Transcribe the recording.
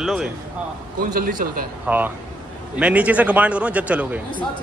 चलोगे? हाँ। कौन जल्दी चलता है? हाँ, मैं नीचे से कमांड करूँगा जब चलोगे।